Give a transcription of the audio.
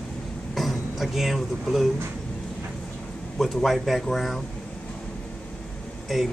Again with the blue with the white background, a